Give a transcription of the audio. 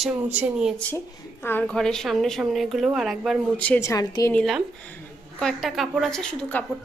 মুছে নিয়েছি, আর ঘরের সামনে সামনেগুলো আর একবার মুছে ঝাড় দিয়ে নিলাম। কয়েকটা কাপড় আছে, শুধু কাপড়।